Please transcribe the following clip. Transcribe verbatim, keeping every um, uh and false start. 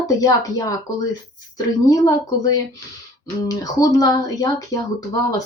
Як я коли стройніла, коли худла, як я готувала.